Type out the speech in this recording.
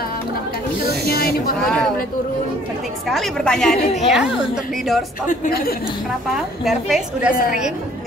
Menampilkan ini kerutnya, ini buat udah mulai turun. Penting sekali pertanyaan ini ya untuk di doorstop ya. Kenapa? Bare face udah sering.